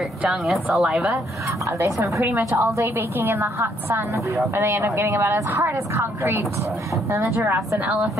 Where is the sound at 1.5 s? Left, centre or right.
Right.